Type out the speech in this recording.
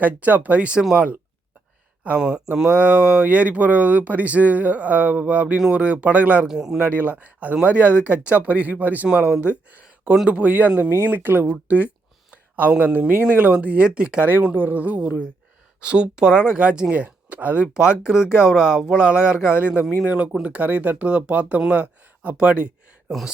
கச்சா பரிசு மால். ஆமாம், நம்ம ஏறி போகிறது பரிசு அப்படின்னு ஒரு படகுலாம் இருக்கும் முன்னாடியெல்லாம். அது மாதிரி அது கச்சா பரிசு மாலை வந்து கொண்டு போய் அந்த மீனுக்களை விட்டு அவங்க அந்த மீனுகளை வந்து ஏற்றி கரையை கொண்டு வர்றது ஒரு சூப்பரான காட்சிங்க. அது பார்க்குறதுக்கே அவர் அவ்வளோ அழகாக இருக்கும். அதுலேயும் இந்த மீனுகளை கொண்டு கரையை தட்டுறதை பார்த்தோம்னா அப்பாடி.